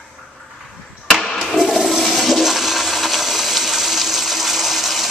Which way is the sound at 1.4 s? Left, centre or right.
Centre.